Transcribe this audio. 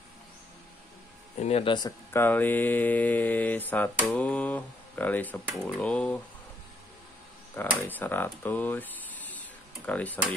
Ini ada sekali 1 kali 10 kali 100 kali 1000.